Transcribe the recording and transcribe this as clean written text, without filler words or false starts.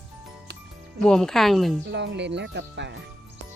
บวมข้างหนึ่ง ลองเล่นแล้วกับป่า